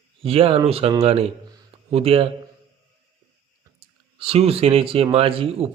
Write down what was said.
या अनुषंगाने उद्या शिवसेनेचे माजी.